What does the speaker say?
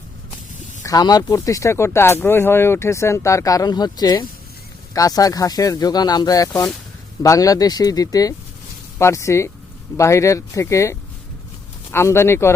খামার প্রতিষ্ঠা করতে আগ্রহী হয়ে উঠেছেন। তার কারণ হচ্ছে কাঁচা ঘাসের যোগান আমরা এখন বাংলাদেশেই দিতে পারছি, বাইরের থেকে আমদানি করা।